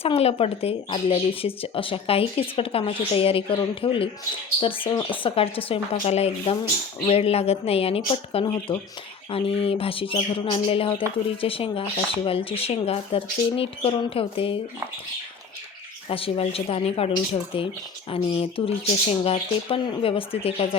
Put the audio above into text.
चांगलं पडते. आदल्या दिवशीच अशा काही किचकट कामाची तयारी करून ठेवली तर सकाळच्या स्वयंपाकाला एकदम वेळ लागत नाही आणि पटकन होतो. आणि भाशीच्या घरून आणलेल्या होत्या तुरीच्या शेंगा, काशीवालच्या शेंगा, तर ते नीट करून ठेवते. काशीवालचे दाणे काढून ठेवते आणि तुरीच्या शेंगा ते पण व्यवस्थित एका जागी.